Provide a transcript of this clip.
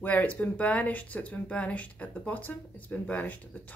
Where it's been burnished, so it's been burnished at the bottom, it's been burnished at the